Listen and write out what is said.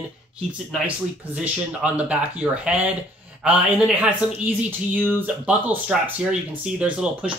Keeps it nicely positioned on the back of your head. And then it has some easy to use buckle straps here. You can see there's little push